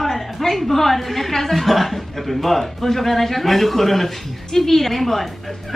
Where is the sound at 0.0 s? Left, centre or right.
Centre.